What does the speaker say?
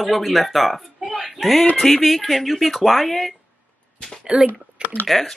Where we left off. Dang, TV, can you be quiet? Like, X.